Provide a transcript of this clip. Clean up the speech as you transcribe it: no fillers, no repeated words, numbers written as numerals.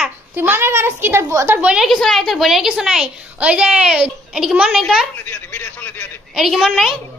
তুই মনে করস কি তোর বোনের কিছু নাই? তোর বোনের কিছু নাই? ওই যে এটা কি মন নাই তোর? এটা কি মন নাই?